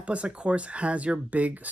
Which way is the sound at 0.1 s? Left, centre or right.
Right.